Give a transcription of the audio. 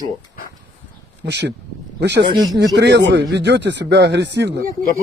Мужчин, вы сейчас не Да что ты гонишь? трезвый, Ведете себя агрессивно.